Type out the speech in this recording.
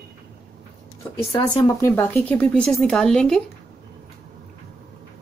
तो इस तरह से हम अपने बाकी के भी पीसेस निकाल लेंगे।